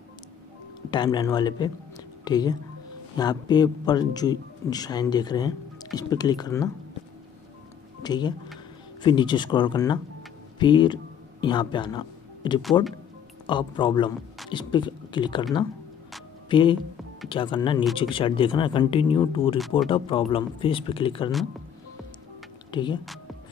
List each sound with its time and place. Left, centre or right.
0.8 s speech: centre
8.0 s speech: centre
16.4 s speech: centre
22.7 s speech: centre